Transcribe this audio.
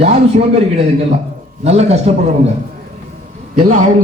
யாரும் சோம்பேறி கிடையாது. இங்கெல்லாம் நல்லா கஷ்டப்படுறவங்க எல்லாம். அவங்க.